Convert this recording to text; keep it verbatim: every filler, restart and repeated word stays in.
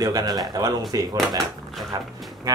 ดียวกันนั่นแหละ แต่ว่าลงสีคนละแบบนะครับ